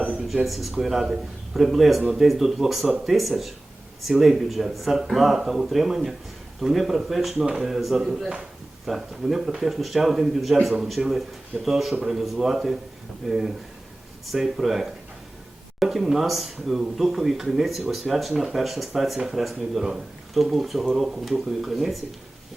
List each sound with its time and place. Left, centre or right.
0.4 s speech: centre